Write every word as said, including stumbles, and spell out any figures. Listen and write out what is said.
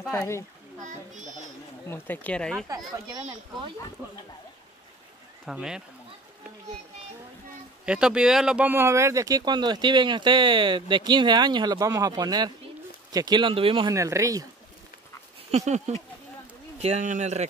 Está bien. Como usted quiera ahí. Pues lléveme el pollo. También. Estos videos los vamos a ver de aquí cuando Steven esté de quince años, se los vamos a poner. Que aquí lo anduvimos en el río. Quedan en el recuerdo.